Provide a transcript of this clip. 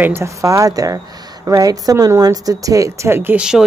A father, right? Someone wants to show